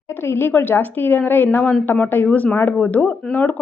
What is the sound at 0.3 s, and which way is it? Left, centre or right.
Speech, left.